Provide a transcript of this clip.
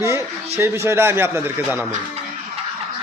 সেই বিষয়টা আমি আপনাদেরকে জানাবো।